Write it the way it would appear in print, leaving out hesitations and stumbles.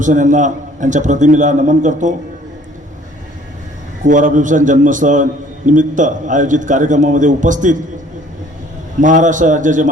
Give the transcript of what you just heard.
यांना यांच्या प्रतिमेला नमन करतो. कुंवर बिबिसन जन्मस्थळ निमित्त आयोजित कार्यक्रमामध्ये उपस्थित महाराष्ट्र राज्याचे.